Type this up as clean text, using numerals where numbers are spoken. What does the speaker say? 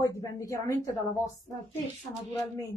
Poi dipende chiaramente dalla vostra altezza, naturalmente.